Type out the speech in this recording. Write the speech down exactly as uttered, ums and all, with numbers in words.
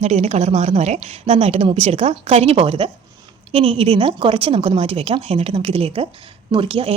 എന്നിട്ട് ഇതിന്റെ കളർ മാറുന്നവരെ നന്നായിട്ടൊന്ന് മൂപ്പിച്ചെടുക്കുക, കരിഞ്ഞു പോകരുത്. ഇനി ഇതിൽ നിന്ന് കുറച്ച് നമുക്കൊന്ന് മാറ്റി വെക്കാം. എന്നിട്ട് നമുക്കിതിലേക്ക് നുറുക്കിയ.